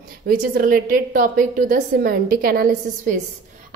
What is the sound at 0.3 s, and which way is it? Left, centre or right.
A woman's voice, right.